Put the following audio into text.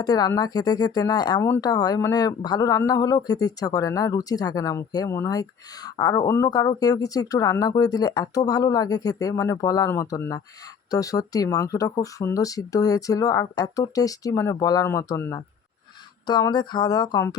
হাতে রান্না খেতে খেতে না এমনটা হয়, মানে ভালো রান্না হলেও খেতে ইচ্ছা করে না, রুচি থাকে না মুখে, মনে হয় আর অন্য কারো কেউ কিছু একটু রান্না করে দিলে এত ভালো লাগে খেতে, মানে বলার মতন না। তো সত্যি মাংসটা খুব সুন্দর সিদ্ধ হয়েছিল আর এত টেস্টি, মানে বলার মতন না। তো আমাদের খাওয়া দাওয়া কমপ্লিট।